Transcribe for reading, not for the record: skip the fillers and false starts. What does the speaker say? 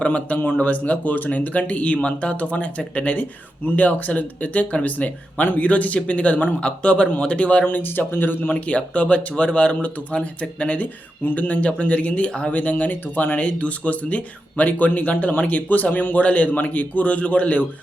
అప్రమత్తంగా ఉండవలసిందిగా కోరుతున్నాను. ఎందుకంటే ఈ మంతా తుఫాన్ ఎఫెక్ట్ అనేది ఉండే అవకాశాలు అయితే కనిపిస్తున్నాయి. మనం ఈ రోజు చెప్పింది కాదు, మనం అక్టోబర్ మొదటి వారం నుంచి చెప్పడం జరుగుతుంది. మనకి అక్టోబర్ చివరి వారంలో తుఫాన్ ఎఫెక్ట్ అనేది ఉంటుందని చెప్పడం జరిగింది. ఆ విధంగానే తుఫాన్ అనేది దూసుకొస్తుంది. మరి కొన్ని గంటలు, మనకి ఎక్కువ సమయం కూడా లేదు, మనకి ఎక్కువ రోజులు కూడా లేవు.